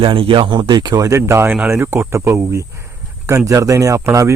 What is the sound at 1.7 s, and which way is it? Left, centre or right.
Speech, right.